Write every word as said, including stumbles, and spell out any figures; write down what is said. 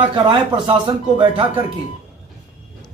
कराएं प्रशासन को बैठा करके।